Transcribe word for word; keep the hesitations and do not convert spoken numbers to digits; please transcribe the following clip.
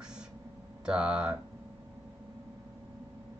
Dot.